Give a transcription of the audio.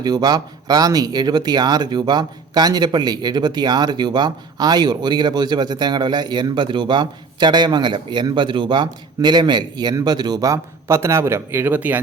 രൂപ, റാന്നി 76 രൂപ, കാഞ്ഞിരപ്പള്ളി 76 രൂപ, ആയൂർ 1 കിലോ പൊതിച്ച പച്ചത്തേങ്ങയുടെ വില 80 രൂപ, ചടയമംഗലം 80 രൂപ, നിലമേൽ 80 രൂപ, പത്തനാപുരം 75.